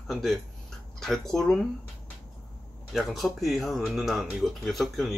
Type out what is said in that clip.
근데 달콤 약간 커피 향 은은한 이거 두 개 섞인.